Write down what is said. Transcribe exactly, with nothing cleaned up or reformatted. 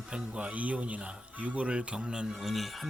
남편과 이혼이나 유고를 겪는 운이.